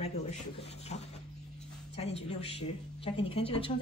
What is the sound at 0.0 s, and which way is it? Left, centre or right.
A woman's voice, centre.